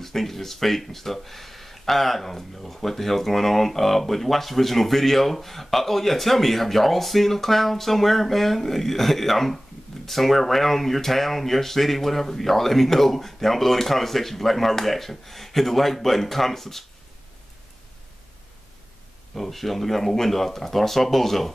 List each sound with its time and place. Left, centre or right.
0.0 s speech: centre
19.3 s speech: centre